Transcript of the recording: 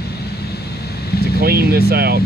To clean this out.